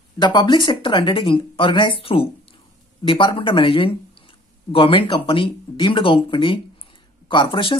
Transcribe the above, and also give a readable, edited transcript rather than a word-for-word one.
The public sector undertaking organized through departmental management, government company, deemed company, corporation.